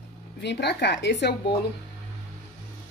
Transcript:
Vim pra cá. Esse é o bolo.